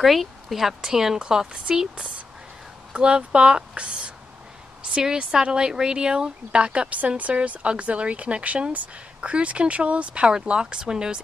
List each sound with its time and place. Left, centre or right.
0.0 s speech: centre